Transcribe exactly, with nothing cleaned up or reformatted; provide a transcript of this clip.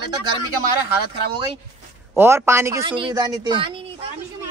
तो गर्मी के मारे हालत खराब हो गई और पानी की सुविधा नहीं थी। पानी नहीं था।